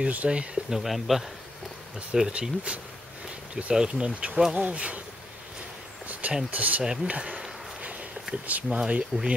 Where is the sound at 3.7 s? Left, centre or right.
Right.